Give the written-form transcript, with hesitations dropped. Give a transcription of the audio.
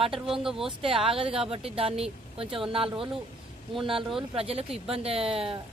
Water వంగ పోస్తే ఆగదు కాబట్టి దాన్ని కొంచెం 4 రోజులు 3-4 రోజులు ప్రజలకు ఇబ్బంది.